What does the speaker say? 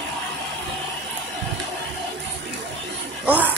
Oh.